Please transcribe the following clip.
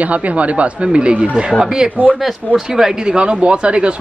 यहाँ पे हमारे पास में मिलेगी। अभी एक और मैं स्पोर्ट्स की वैरायटी दिखा रहा हूँ, बहुत सारे कस्टमर।